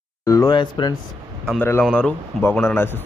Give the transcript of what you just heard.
Hello aspirants, అందరు ఎలా ఉన్నారు? బాగున్నారని ఆశిస్తున్నాను.